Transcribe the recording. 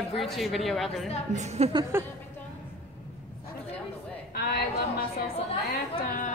Breachy video ever. I love myself some McDonald's.